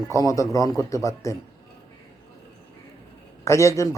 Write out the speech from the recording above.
ক্ষমতা গ্রহণ করতে পারতেন। কাজে একজন।